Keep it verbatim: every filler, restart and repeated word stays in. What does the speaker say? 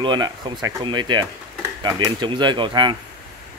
Luôn ạ, không sạch không lấy tiền. Cảm biến chống rơi cầu thang.